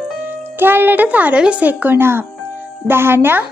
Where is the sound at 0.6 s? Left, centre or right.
Right.